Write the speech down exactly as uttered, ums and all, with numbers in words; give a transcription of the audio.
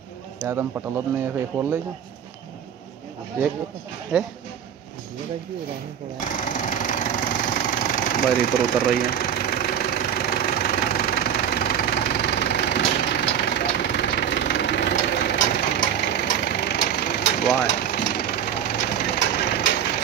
यार तुम पटलोत में एक और ले जाओ एक है भाई रीपर उतर रही है। वाह।